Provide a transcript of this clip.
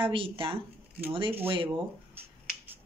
Cabita, no de huevo.